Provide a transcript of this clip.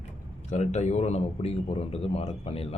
கரெக்டாக எவ்வளோ நம்ம பிடிக்க போகிறோன்றது மார்க் பண்ணிடலாம்.